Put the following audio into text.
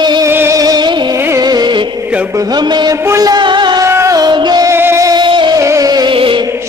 कब हमें बुलाओगे?